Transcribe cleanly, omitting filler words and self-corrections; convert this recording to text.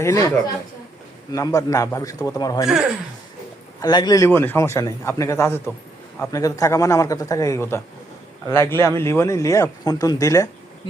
Number না, ভাবির সাথে কথা আমার হয়নি। লাগলে লিবনি, সমস্যা নেই। আপনার কাছে আছে তো, আপনার কাছে থাকা মানে আমার কাছে থাকা এই কথা। লাগলে আমি লিবনি, নিয়ে ফোন টোন দিলে।